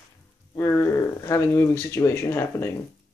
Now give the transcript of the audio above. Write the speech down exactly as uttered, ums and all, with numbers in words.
We're having a moving situation happening.